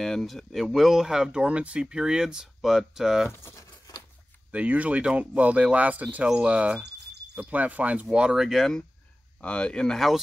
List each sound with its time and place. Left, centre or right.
0.0 s speech: centre
3.3 s speech: left
4.5 s speech: right
8.1 s speech: centre
9.4 s speech: centre
9.9 s speech: centre